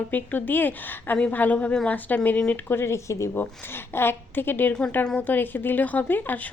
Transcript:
অল্প একটু দিয়ে আমি ভালোভাবে মাছটা মেরিনেট করে রেখে দিব। 1 থেকে 1.5 ঘন্টার মতো রেখে দিলে হবে। আর।